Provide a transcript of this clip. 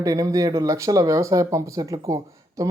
87 లక్షల వ్యవసాయ పంపు సెట్లకు.